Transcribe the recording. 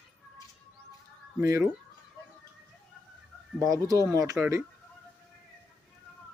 మీరు బాబుతో మాట్లాడి.